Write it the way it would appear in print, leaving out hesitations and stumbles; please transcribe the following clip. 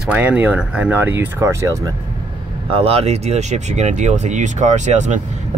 So I am the owner. I'm not a used car salesman. A lot of these dealerships, you're going to deal with a used car salesman.